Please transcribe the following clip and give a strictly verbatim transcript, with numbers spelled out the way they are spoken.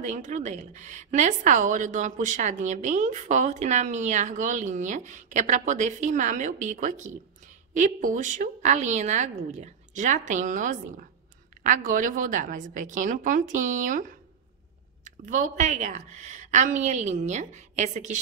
Dentro dela. Nessa hora, eu dou uma puxadinha bem forte na minha argolinha, que é pra poder firmar meu bico aqui. E puxo a linha na agulha. Já tem um nozinho. Agora, eu vou dar mais um pequeno pontinho. Vou pegar a minha linha, essa que